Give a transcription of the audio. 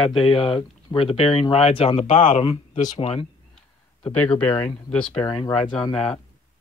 Where the bearing rides on the bottom, this one, the bigger bearing, this bearing rides on that.